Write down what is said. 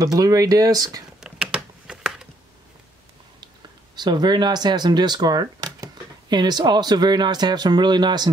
The Blu-ray disc. So very nice to have some disc art. And it's also very nice to have some really nice